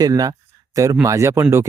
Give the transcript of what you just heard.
ना, तर माझ्या पण डोक्यात.